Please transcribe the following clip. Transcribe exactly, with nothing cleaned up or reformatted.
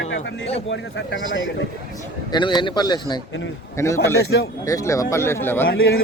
ఎనిమిది. ఎన్ని పళ్ళు వేసినాయి? ఎనిమిది పళ్ళు వేసినాయి. వేసలేవా? పళ్ళు వేసలేవా?